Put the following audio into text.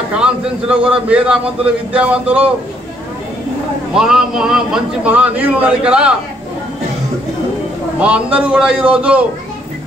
కాన్స్టిట్యున్సీలో కూడా మేధావంతులు, విద్యావంతులు, మహా మహా మంచి మహానీయులు ఉన్నారు ఇక్కడ. మా అందరూ కూడా ఈరోజు.